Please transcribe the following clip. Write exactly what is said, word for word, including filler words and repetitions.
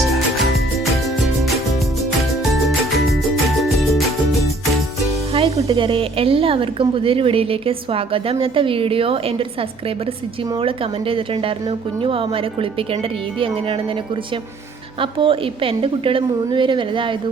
Hi കൂട്ടുകാരെ, എല്ലാവർക്കും പുതിയൊരു വീഡിയോയിലേക്ക് സ്വാഗതം. ഇന്നത്തെ വീഡിയോ എന്റെ ഒരു സബ്സ്ക്രൈബർ സിജിമോള് കമൻറ്റ് ചെയ്തിട്ടുണ്ടായിരുന്നു, കുഞ്ഞു വാവമാരെ കുളിപ്പിക്കേണ്ട രീതി എങ്ങനെയാണെന്നതിനെക്കുറിച്ച്. അപ്പോൾ ഇപ്പോൾ എന്റെ കുട്ടികൾ മൂന്ന് പേര് വലുതായത്.